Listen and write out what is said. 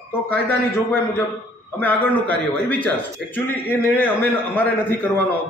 તો કાયદાની જોગવાઈ મુજબ અમે આગળનું કાર્યવાહી વિચારશું. એકચ્યુઅલી એ નિર્ણય અમારે નથી કરવાનો.